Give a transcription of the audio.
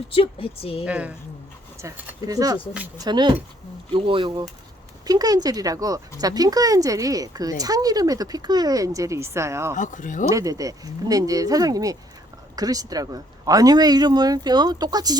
쭉 했지. 네. 자, 그래서 저는 요거 핑크 엔젤이라고. 자, 핑크 엔젤이 그 창 이름에도 핑크 엔젤이 있어요. 아, 그래요? 네네네. 근데 이제 사장님이 그러시더라고요. 아니 왜 이름을 똑같이.